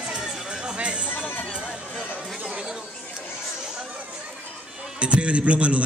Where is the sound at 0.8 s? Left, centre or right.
Right.